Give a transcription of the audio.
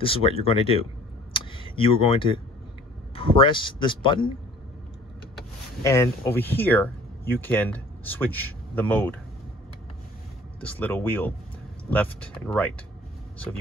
This is what you're going to do. You are going to press this button, and over here you can switch the mode, this little wheel, left and right. So if you